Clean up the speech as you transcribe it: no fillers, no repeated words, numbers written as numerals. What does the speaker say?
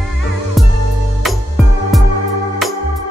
(no speech)